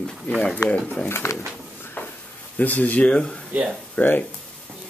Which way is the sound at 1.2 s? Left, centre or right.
Left.